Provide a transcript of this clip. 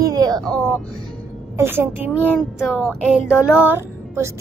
O el sentimiento, el dolor, pues.